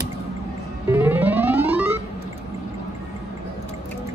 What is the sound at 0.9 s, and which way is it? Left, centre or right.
Music, centre.